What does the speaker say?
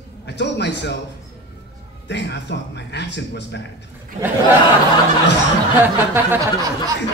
I told myself, dang, I thought my accent was bad.